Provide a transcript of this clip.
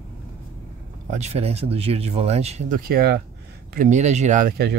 Olha a diferença do giro de volante do que a primeira girada que a